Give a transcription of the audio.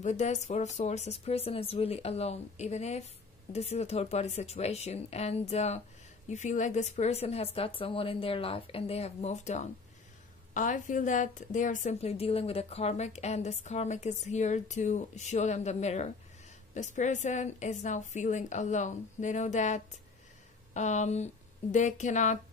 With this Four of Swords, this person is really alone, even if this is a third party situation and you feel like this person has got someone in their life and they have moved on. I feel that they are simply dealing with a karmic, and this karmic is here to show them the mirror. This person is now feeling alone. They know that they cannot